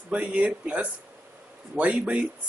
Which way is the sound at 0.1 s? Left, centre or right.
Centre.